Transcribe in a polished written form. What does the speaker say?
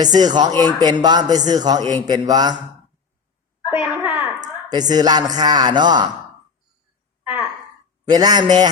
ซื้อของเองเป็นบ่ไปซื้อของเองเป็นบ่ เป็นค่ะ ไปซื้อร้านค้าเนาะ ค่ะ เวลาแม่